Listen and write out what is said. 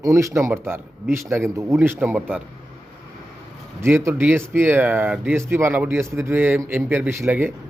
19 নম্বর তার, 20 না কিন্তু 19 নম্বর তার। যেহেতু ডিএসপি বানাবো, ডিএসপিতে একটু এম্পিয়ার বেশি লাগে।